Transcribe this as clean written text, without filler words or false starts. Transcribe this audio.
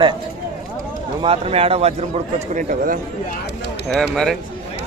నువ్వు మాత్రమే ఆడ వజ్రం పుడుకొచ్చుకుని ఉంటావు కదా. మరి.